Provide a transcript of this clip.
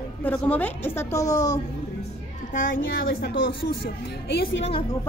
Pero como ve, está todo, está dañado, está todo sucio. Ellos iban a